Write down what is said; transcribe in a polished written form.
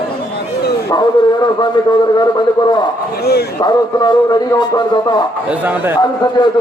పావులూరు వీరస్వామి చౌదరి గారు బండి కొరవ సార్ వస్తున్నారు, రెడీగా ఉంటారు జత. ఆలస్యం చేయొద్దు.